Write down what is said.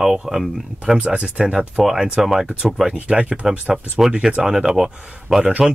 Auch Bremsassistent hat vor ein, zwei Mal gezuckt, weil ich nicht gleich gebremst habe. Das wollte ich jetzt auch nicht, aber war dann schon.